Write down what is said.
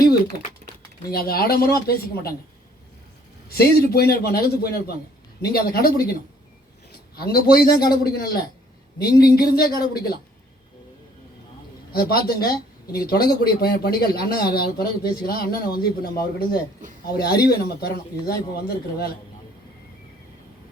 இருக்கும். நீங்கள் அதை ஆடம்பரமாக பேசிக்க மாட்டாங்க, செய்துட்டு போயினே இருப்பாங்க, நகர்ந்து போயினே இருப்பாங்க. நீங்கள் அதை கடைப்பிடிக்கணும். அங்கே போய் தான் கடைப்பிடிக்கணும் இல்லை, நீங்கள் இங்கிருந்தே கடைப்பிடிக்கலாம். அதை பார்த்துங்க. இன்றைக்கி தொடங்கக்கூடிய பணிகள் அண்ணன் அது பிறகு பேசிக்கலாம். அண்ணனை வந்து இப்போ நம்ம அவர்கிட்ட அவர் அறிவை நம்ம பெறணும். இதுதான் இப்போ வந்திருக்கிற வேலை.